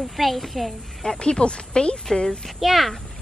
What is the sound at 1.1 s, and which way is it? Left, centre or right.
Speech, left.